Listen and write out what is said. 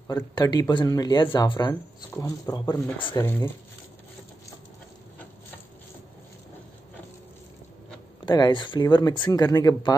और 30% हमने लिया ज़ाफ़रान। इसको हम प्रॉपर मिक्स करेंगे। पता है guys, flavour mixing करने के बाद।